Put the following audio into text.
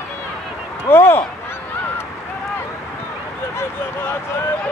Åh!